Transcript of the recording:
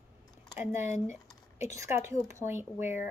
And then it just got to a point where